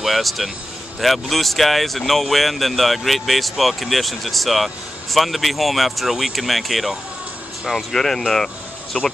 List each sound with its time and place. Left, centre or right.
0.0 s speech: centre